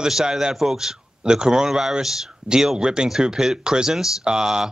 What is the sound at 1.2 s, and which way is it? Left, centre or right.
Speech, right.